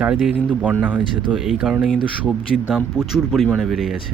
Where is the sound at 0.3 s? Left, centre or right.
Centre.